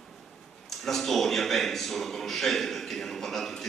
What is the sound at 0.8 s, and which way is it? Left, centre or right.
Speech, centre.